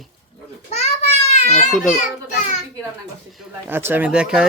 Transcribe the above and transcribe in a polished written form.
আমার ক্ষুধা। আচ্ছা, আমি দেখাই।